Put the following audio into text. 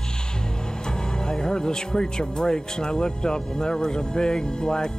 I heard the screech of brakes, and I looked up, and there was a big black